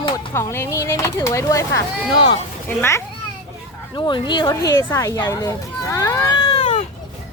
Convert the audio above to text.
มุดของเลมี่เลมี่ถือไว้ด้วยค่ะโน่เห็นไหม นู่นพี่เขาเทใส่ใหญ่เลยอ้าว